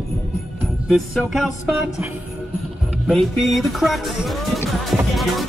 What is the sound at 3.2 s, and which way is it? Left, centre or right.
Speech, centre.